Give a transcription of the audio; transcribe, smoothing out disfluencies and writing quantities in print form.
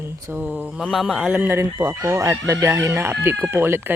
So, mamamaalam na rin po ako at babiyahe na. Update ko po ulit kayo.